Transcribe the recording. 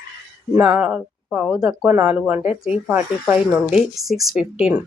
నా పావు తక్కువ 4 అంటే 3:45 నుండి 6:15.